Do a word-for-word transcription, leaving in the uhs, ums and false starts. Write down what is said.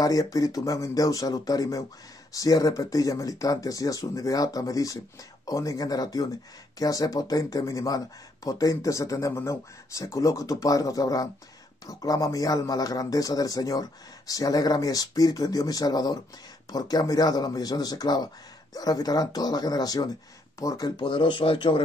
Spiritu meum in Deo salutari meu, sia repetilla militante, sia suni beata me dice, omni generatione, que hace potente minimana, potente se tenemos no, se coloca tu padre nuestro Abraham. Proclama mi alma la grandeza del Señor, se alegra mi espíritu en Dios mi Salvador, porque ha mirado la humillación de su esclava. De ahora habitarán todas las generaciones, porque el poderoso ha hecho.